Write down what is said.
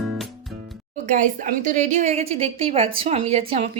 তো গাইস, আমি তো রেডি হয়ে গেছি, দেখতেই পাচ্ছ। আমি যাচ্ছি আমার।